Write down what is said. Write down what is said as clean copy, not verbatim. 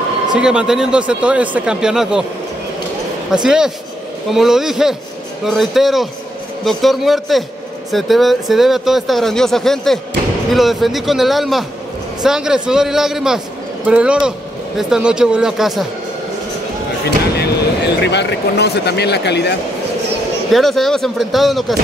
Sigue manteniendo este campeonato. Así es, como lo dije, lo reitero, Doctor Muerte se debe a toda esta grandiosa gente y lo defendí con el alma, sangre, sudor y lágrimas, pero el oro esta noche vuelve a casa. Al final el rival reconoce también la calidad. Ya nos habíamos enfrentado en ocasiones.